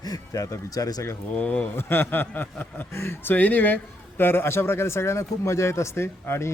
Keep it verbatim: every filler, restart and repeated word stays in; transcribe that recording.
ते आता बिचारे सगळे हो. सो एनिवे, तर अशा प्रकारे सगळ्यांना खूप मजा येत असते आणि.